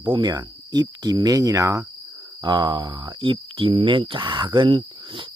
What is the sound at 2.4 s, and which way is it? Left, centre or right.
Speech, right.